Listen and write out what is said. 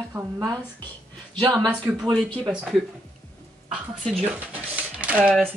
Comme masque, j'ai un masque pour les pieds parce que c'est dur. C'est